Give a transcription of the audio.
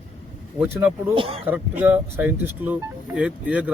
వచ్చినప్పుడు కరెక్ట్గా సైంటిస్టులు ఏ ఏ.